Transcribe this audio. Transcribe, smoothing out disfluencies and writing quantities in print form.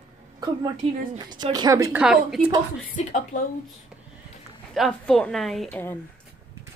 Kobe Martinez. He posts some sick uploads. Fortnite and.